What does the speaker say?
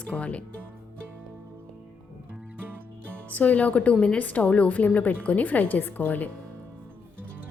So ఇలా ఒక 2 minutes stove లో ఫ్లేమ్లో పెట్టుకొని ఫ్రై చేసుకోవాలి.